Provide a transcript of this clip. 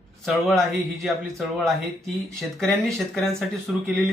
चळवळ आहे, ही जी आपली चळवळ आहे, ती शेतकऱ्यांनी शेतकऱ्यांसाठी सुरू केलेली.